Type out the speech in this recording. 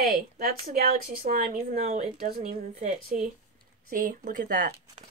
Hey, that's the Galaxy Slime, even though it doesn't even fit. See? See? Look at that.